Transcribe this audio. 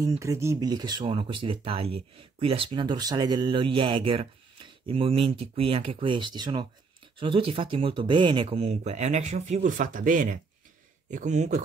Incredibili che sono questi dettagli. Qui la spina dorsale dello Jaeger, i movimenti qui, anche questi, sono tutti fatti molto bene comunque. È un action figure fatta bene. E comunque.